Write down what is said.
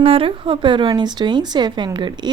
ఉన్నారు? Hope everyone is doing safe and good.